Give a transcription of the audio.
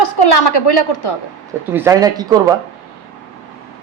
করলে আমাকে বইলা করতে হবে। তুমি জানি না কি করবা।